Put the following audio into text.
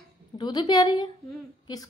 दूध पिया रही है? किस?